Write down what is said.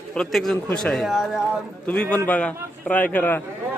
प्रत्येकजण खुश आहे. तुम्ही पण बघा, ट्राय करा.